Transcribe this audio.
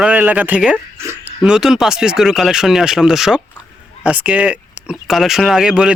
এলাকা থেকে নতুন 5 পিস গরু কালেকশন নিয়ে আসলাম দর্শক। আজকে কালেকশনের আগে বলে।